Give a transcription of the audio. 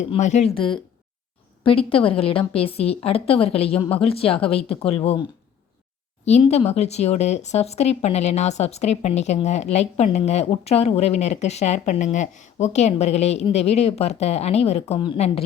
மகிழ்ந்து பிடித்தவர்களிடம் பேசி அடுத்தவர்களையும் மகிழ்ச்சியாக வைத்துக்கொள்வோம். இந்த மகிழ்ச்சியோடு சப்ஸ்கிரைப் பண்ணலைன்னா சப்ஸ்கிரைப் பண்ணிக்கோங்க, லைக் பண்ணுங்கள், உற்றார் உறவினருக்கு ஷேர் பண்ணுங்கள். ஓகே அன்பர்களே, இந்த வீடியோவை பார்த்த அனைவருக்கும் நன்றி.